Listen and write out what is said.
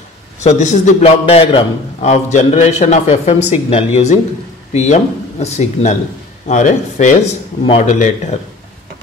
So this is the block diagram of generation of FM signal using PM signal or a phase modulator.